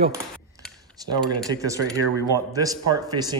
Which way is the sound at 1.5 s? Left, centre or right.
Centre.